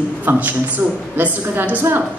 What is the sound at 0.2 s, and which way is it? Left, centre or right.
A woman's voice, right.